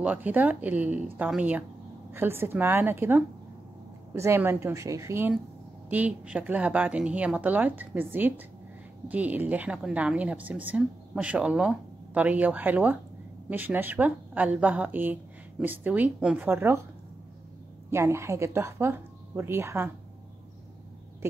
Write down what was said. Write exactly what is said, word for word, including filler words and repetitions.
الله كده الطعمية خلصت معانا كده، وزي ما أنتم شايفين دي شكلها بعد ان هي ما طلعت من الزيت. دي اللي إحنا كنا عاملينها بسمسم، ما شاء الله طرية وحلوة مش ناشفة، قلبها إيه مستوي ومفرغ، يعني حاجة تحفة، والريحة.